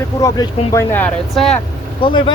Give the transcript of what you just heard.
Яку роблять комбайнери. Це коли